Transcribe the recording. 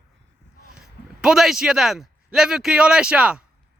Podejdź jeden! Lewy kryj Olesia!